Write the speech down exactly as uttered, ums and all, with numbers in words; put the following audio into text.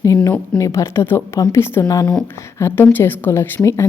నిన్ను నీ భర్తతో పంపిస్తున్నాను, అర్థం చేసుకో లక్ష్మి అని.